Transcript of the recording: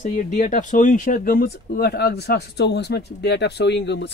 یہِ date of sowing چھِ اَتھ گٔمٕژ 8/1/2024 منٛز چھِ date of sowing گٔمٕژ۔